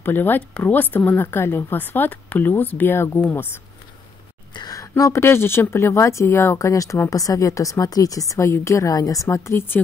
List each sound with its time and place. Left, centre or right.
0.0 s speech: left
3.2 s speech: left
4.6 s a sound: left
5.2 s a woman's voice: left